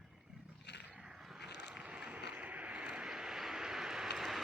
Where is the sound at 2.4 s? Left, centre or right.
Right.